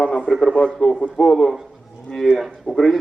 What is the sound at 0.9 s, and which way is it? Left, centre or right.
Speech, left.